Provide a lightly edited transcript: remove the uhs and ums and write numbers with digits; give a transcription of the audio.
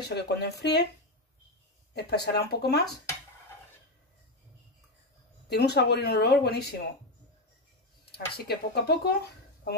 Eso que cuando enfríe espesará un poco más. Tiene un sabor y un olor buenísimo. Así que poco a poco vamos.